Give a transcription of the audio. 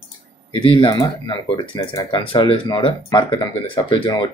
இது இல்லாமல் நமக்கு ஒரு சின்ன சின்ன கன்சால்டேஷனோட மார்க்கெட் நமக்கு இந்த சப்ளை ஜோனை.